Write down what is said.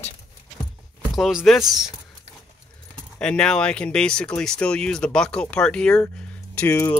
Close this, and now I can basically still use the buckle part here to